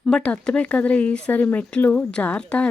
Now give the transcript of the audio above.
But ಹತ್ತಬೇಕಾದ್ರೆ ಈ ಸರಿ ಮೆಟ್ಲು ಜಾರ್ತಾ.